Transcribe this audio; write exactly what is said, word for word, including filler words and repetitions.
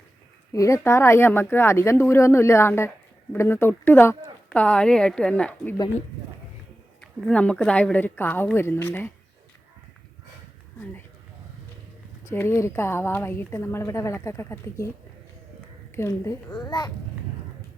വീടെത്താറായി. നമുക്ക് അധികം ദൂരമൊന്നുമില്ല. താണ്ടെ ഇവിടുന്ന് തൊട്ടുതാ താഴെയായിട്ട് തന്നെ വിപണി. ഇത് നമുക്കിതാ ഇവിടെ ഒരു കാവ് വരുന്നുണ്ടേ. ആണ്ടേ, ചെറിയൊരു കാവാ. വൈകിട്ട് നമ്മളിവിടെ വിളക്കൊക്കെ കത്തിക്കുകയും ഒക്കെ ഉണ്ട്.